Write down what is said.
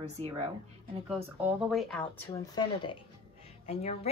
0, and it goes all the way out to infinity. And your